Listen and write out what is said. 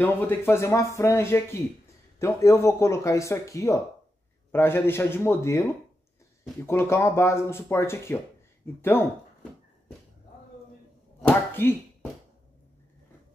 Então eu vou ter que fazer uma franja aqui. Então eu vou colocar isso aqui, ó, pra já deixar de modelo e colocar uma base, um suporte aqui, ó. Então, aqui.